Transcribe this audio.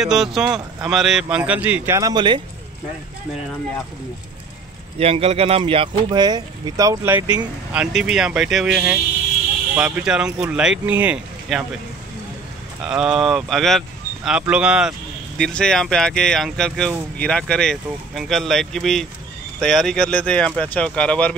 दोस्तों, हमारे अंकल जी, क्या नाम बोले? मेरा नाम याकूब है। ये अंकल का नाम याकूब है। Without lighting aunty भी यहाँ बैठे हुए हैं। बाप बेचारों को लाइट नहीं है यहाँ पे। अगर आप लोग दिल से यहाँ पे आके अंकल को गिरा करे तो अंकल लाइट की भी तैयारी कर लेते हैं यहाँ पे, अच्छा कारोबार।